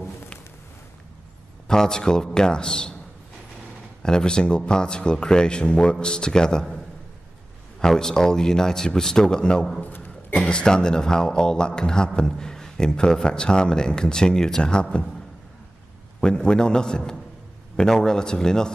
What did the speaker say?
Particle of gas and every single particle of creation works together, how it's all united. We've still got no understanding of how all that can happen in perfect harmony and continue to happen. We know nothing. We know relatively nothing.